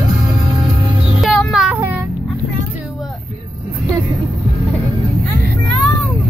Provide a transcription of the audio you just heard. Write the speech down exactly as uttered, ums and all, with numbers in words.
Show my hand. Do it. I'm froze.